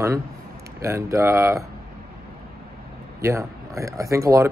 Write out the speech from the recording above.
And yeah, I think a lot of